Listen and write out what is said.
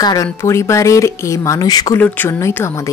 কারণ পরিবারের এই মানুষগুলোর জন্যই তো আমাদের।